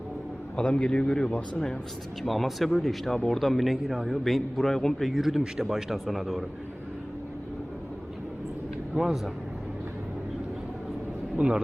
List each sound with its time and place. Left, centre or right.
0.5 s a man's voice: centre
9.0 s a man's voice: centre
11.3 s a man's voice: centre